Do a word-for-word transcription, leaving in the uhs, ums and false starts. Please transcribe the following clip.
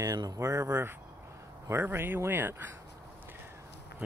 And wherever, wherever he went,